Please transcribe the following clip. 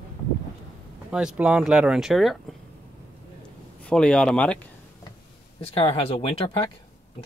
Nice blonde leather interior. Fully automatic. This car has a winter pack,